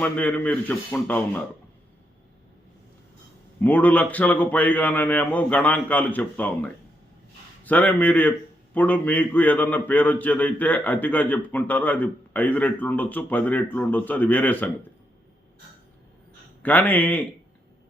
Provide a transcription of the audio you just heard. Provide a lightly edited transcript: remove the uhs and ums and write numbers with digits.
మంది అని మీరు చెప్పుకుంటా ఉన్నారు. 3 లక్షలకు పైగానేమో గణాంకాలు చెప్తా ఉన్నాయి. సరే, మీరు ఎప్పుడు మీకు ఏదన్నా పేరు వచ్చేదైతే అతిగా చెప్పుకుంటారో, అది 5 రెట్లు ఉండొచ్చు, 10 రెట్లు ఉండొచ్చు, అది వేరే సంగతి. కానీ